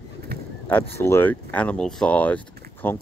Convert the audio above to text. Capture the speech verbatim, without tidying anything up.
Absolute animal-sized concrete.